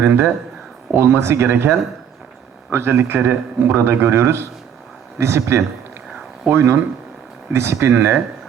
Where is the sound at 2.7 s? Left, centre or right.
Right.